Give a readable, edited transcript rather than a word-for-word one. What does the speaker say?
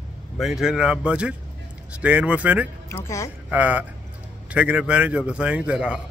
Maintaining our budget, staying within it. Okay. Taking advantage of the things that are